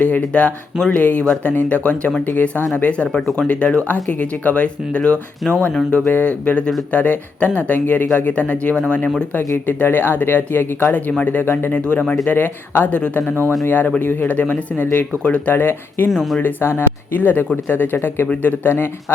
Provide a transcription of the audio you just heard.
ಹೇಳಿದ್ದ. ಮುರಳಿಯ ಈ ವರ್ತನೆಯಿಂದ ಕೊಂಚ ಮಟ್ಟಿಗೆ ಸಹನ ಬೇಸರಪಟ್ಟುಕೊಂಡಿದ್ದಳು. ಆಕೆಗೆ ಚಿಕ್ಕ ವಯಸ್ಸಿನಿಂದಲೂ ನೋವನ್ನುಂಡು ಬೆಳೆದಿರುತ್ತಾರೆ. ತನ್ನ ತಂಗಿಯರಿಗಾಗಿ ತನ್ನ ಜೀವನವನ್ನೇ ಮುಡಿಪಾಗಿ ಇಟ್ಟಿದ್ದಾಳೆ. ಆದರೆ ಅತಿಯಾಗಿ ಕಾಳಜಿ ಮಾಡಿದ ಗಂಡನೇ ದೂರ ಮಾಡಿದರೆ ಆದರೂ ತನ್ನ ನೋವನ್ನು ಯಾರ ಬಳಿಯೂ ಹೇಳದೆ ಮನಸ್ಸಿನಲ್ಲೇ ಇಟ್ಟುಕೊಳ್ಳುತ್ತಾಳೆ. ಇನ್ನು ಮುರಳಿ ಸಹನ ಇಲ್ಲದೆ ಕುಡಿತದ ಚಟಕ್ಕೆ ಬಿದ್ದಿರುತ್ತಾನೆ.